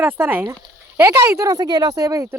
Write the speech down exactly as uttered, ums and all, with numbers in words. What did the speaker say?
रस्ता नाही ना. हे काय इथून असं गेलो असं, हे बघ इथून.